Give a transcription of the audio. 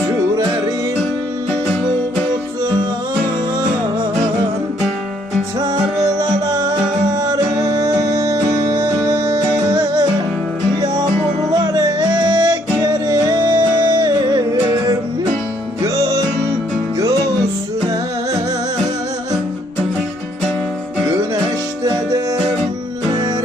Sürerim buluttan tarlaları, yağmurlar ekerim göğün göğsüne, güneşte demlerim.